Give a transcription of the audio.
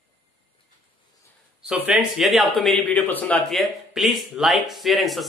So friends, यदि आपको मेरी वीडियो पसंद आती है please like, share and subscribe.